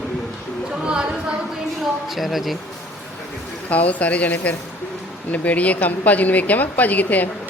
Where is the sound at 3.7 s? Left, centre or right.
Left.